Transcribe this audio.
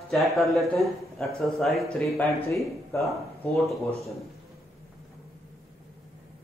Check कर लेते हैं एक्सरसाइज 3.3 का फोर्थ क्वेश्चन।